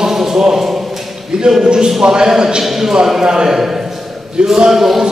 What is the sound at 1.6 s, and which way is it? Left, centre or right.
Speech, right.